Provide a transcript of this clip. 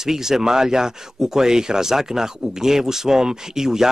Svih zemalja u koje ih razagnah u gnjevu svom i u.